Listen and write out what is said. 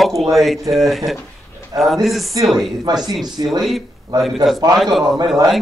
Calculate, and this is silly. It might seem silly, like because Python or many languages.